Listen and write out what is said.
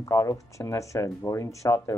Կարող չնշել, որ ինձ շատ է։